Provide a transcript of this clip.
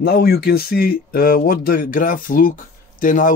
Now you can see what the graph look 10 hours.